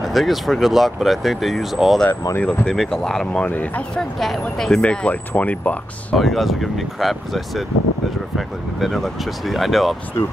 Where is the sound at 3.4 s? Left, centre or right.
Left.